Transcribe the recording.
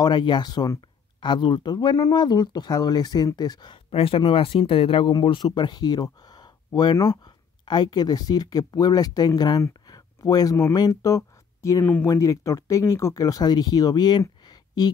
Ahora ya son adultos. Bueno, no adultos, adolescentes, para esta nueva cinta de Dragon Ball Super Hero. Bueno, hay que decir que Puebla está en gran momento. Tienen un buen director técnico que los ha dirigido bien y